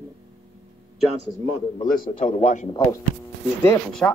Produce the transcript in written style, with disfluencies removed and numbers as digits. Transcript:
Johnson's mother, Melissa, told the Washington Post, he's dead from shock.